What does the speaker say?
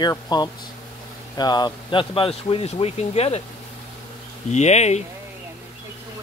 Air pumps. That's about as sweet as we can get it. Yay. Yay, and it takes away.